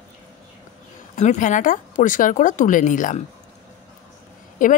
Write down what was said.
আমি ফেনাটা পরিষ্কার করে তুলে নিলাম। এবার।